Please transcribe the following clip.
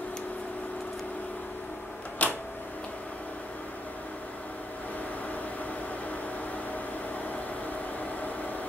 (no speech)